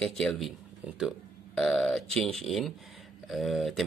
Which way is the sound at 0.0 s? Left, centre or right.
Centre.